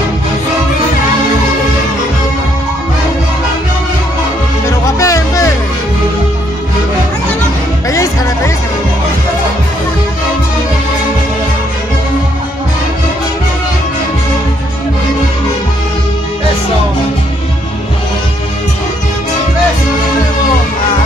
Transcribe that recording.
Pero guapeen, pe. Pellízcale, pellízcale. Eso. Eso, de nuevo.